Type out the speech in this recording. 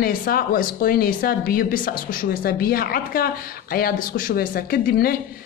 Waa isqoynaysaa, biyo bisa isku shubaysaa, biyaha cadka ayaad isku shubaysaa, kadibna.